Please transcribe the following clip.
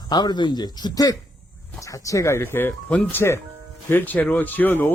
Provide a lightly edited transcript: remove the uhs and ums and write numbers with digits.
아무래도 이제 주택 자체가 이렇게 본체, 별채로 지어 놓은.